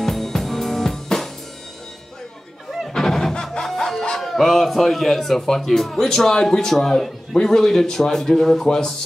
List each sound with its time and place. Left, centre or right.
0.0 s drum kit: centre
2.9 s music: centre
4.2 s a man's voice: centre